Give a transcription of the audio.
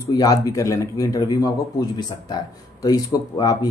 इसको याद भी कर लेना क्योंकि इंटरव्यू में आपको पूछ भी सकता है, तो इसको आप।